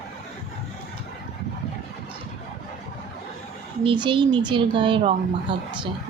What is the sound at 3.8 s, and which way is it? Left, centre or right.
Speech, centre.